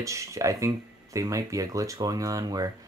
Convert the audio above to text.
I think there might be a glitch going on where